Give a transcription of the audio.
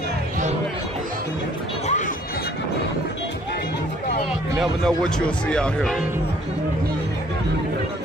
You never know what you'll see out here.